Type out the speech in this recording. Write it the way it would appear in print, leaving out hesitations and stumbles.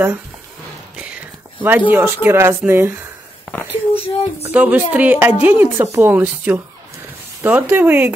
В одежки разные. Кто быстрее оденется полностью, тот и выиграет.